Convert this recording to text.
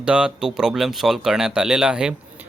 तो problem solve करण्यात आलेला आहे.